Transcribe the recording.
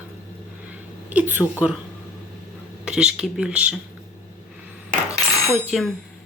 І цукор трішки більше. Потім.